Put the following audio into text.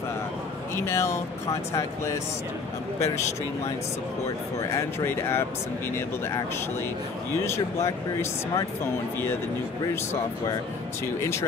Email, contact list, better streamlined support for Android apps, and being able to actually use your BlackBerry smartphone via the new Bridge software to interact.